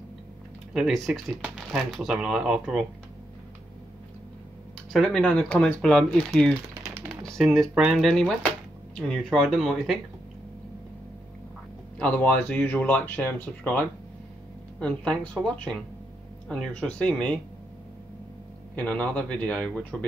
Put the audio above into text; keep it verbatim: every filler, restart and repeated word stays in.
At least sixty pence or something like that after all. So let me know in the comments below if you've seen this brand anywhere and you tried them, what you think. Otherwise, the usual like, share and subscribe. And thanks for watching. And you shall see me in another video, which will be